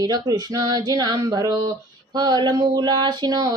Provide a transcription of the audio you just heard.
Krishna जिनांबर फलमूलाशिन.